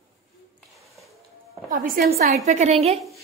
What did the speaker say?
अब इसे हम साइड पे करेंगे।